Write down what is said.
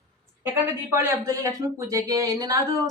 ಯಾಕಂದ್ರೆ ದೀಪಾವಳಿ ಹಬ್ಬದಲ್ಲಿ ಲಕ್ಷ್ಮೀ ಪೂಜೆಗೆ ಏನೇನಾದ್ರೂ.